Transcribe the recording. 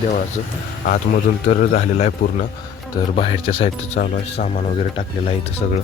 देवळाचं आतमधून तर झालेलं आहे पूर्ण, तर बाहेरच्या साईडचं चालू आहे, सामान वगैरे टाकलेलं आहे इथं सगळं.